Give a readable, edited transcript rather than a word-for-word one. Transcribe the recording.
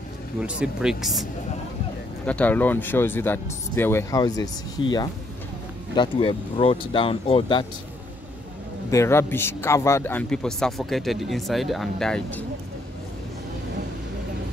You will see bricks. That alone shows you that there were houses here that were brought down, or that the rubbish covered and people suffocated inside and died.